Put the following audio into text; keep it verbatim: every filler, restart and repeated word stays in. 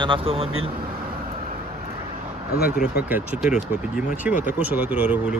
На автомобіль. Електропакет чотири склопідіймачів, а також електрорегулювання.